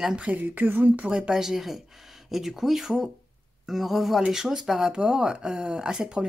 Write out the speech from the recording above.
L'imprévu que vous ne pourrez pas gérer. Et du coup, il faut revoir les choses par rapport à cette problématique.